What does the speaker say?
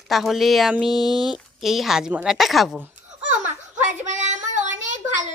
তাহলে আমি এই হাজমোলাটা খাবো। ও মা, হজমোলা আমার অনেক ভালো।